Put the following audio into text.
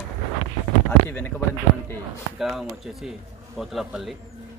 అతి వెనుకబడినటువంటి గ్రామం వచ్చేసి పోతులపల్లి.